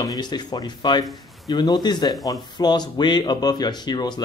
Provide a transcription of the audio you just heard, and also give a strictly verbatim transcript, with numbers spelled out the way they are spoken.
Or maybe stage forty-five, you will notice that on floors way above your hero's level,